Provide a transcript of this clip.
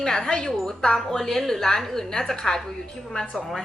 นะถ้าอยู่ตามโอเลี้ยงหรือร้านอื่นน่าจะขายอยู่ที่ประมาณ